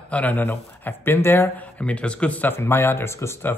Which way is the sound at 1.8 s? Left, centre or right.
Left.